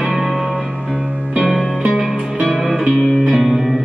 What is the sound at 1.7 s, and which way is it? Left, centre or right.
Music, centre.